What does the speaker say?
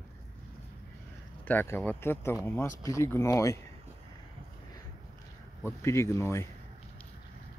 Так, а вот это у нас перегной. Вот перегной.